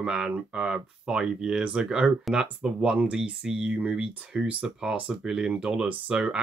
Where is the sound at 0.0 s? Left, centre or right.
Centre.